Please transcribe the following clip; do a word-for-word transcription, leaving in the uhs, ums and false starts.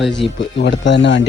Jeep ഇവിടുത്തെ തന്നെ വണ്ടി.